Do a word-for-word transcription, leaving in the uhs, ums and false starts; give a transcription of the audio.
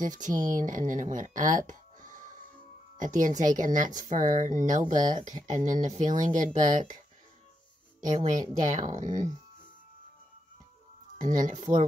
fifteen, and then it went up at the intake, and that's for no book. And then the Feeling Good book, it went down. And then at four.